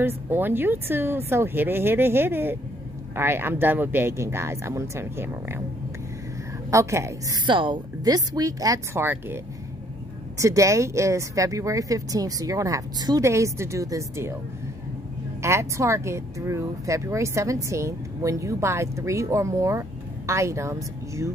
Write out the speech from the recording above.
On YouTube, so hit it, hit it, hit it. All right, I'm done with begging, guys. I'm gonna turn the camera around. Okay, so this week at Target, today is February 15th, so you're gonna have 2 days to do this deal. At Target through February 17th, when you buy 3 or more items, you